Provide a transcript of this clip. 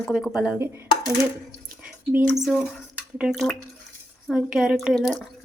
ಮಾಡ್ಕೋಬೇಕು ಪಲಾವ್ಗೆ. ಹಾಗೆ beans, potato, ಹಾಗೆ ಕ್ಯಾರೆಟು ಎಲ್ಲ.